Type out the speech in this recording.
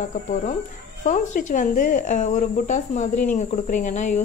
பார்க்க போகிறோம். Firm stitch வந்து ஒரு புட்டாஸ் மாதிரி நீங்கள் கொடுக்குறீங்கன்னா யூஸ்.